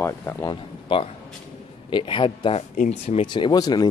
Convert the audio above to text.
Like that one, but it had that intermittent, it wasn't an